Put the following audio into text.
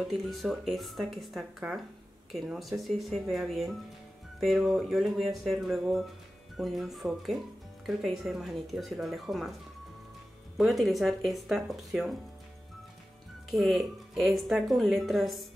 Utilizo esta que está acá, que no sé si se vea bien, pero yo les voy a hacer luego un enfoque. Creo que ahí se ve más nítido si lo alejo más. Voy a utilizar esta opción que está con letras.